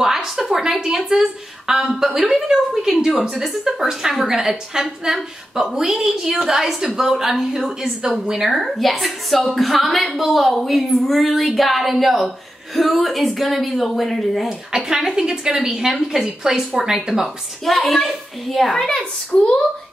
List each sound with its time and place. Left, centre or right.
0.0 s a woman's voice: centre
14.7 s a woman's voice: right
15.9 s a woman's voice: centre
17.6 s speech: centre
19.3 s a child's voice: centre